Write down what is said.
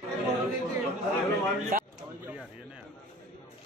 बढ़िया रही है ना।